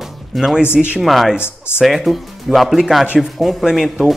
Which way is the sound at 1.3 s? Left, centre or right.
Left.